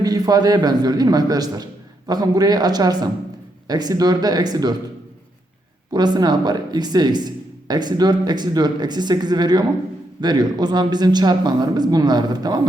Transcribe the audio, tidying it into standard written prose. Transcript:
Bir ifadeye benziyor değil mi arkadaşlar? Bakın burayı açarsam eksi 4'e eksi 4. Burası ne yapar? X'e x. Eksi 4, eksi 4, eksi 8'i veriyor mu? Veriyor. O zaman bizim çarpanlarımız bunlardır. Tamam mı?